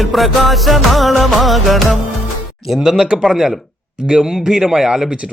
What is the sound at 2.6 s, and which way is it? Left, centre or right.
A man's voice, centre.